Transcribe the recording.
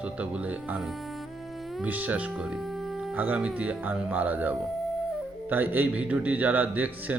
বলে আমি বিশ্বাস করি। আগামীতে আমি মারা যাব। তাই এই ভিডিওটি যারা দেখছেন।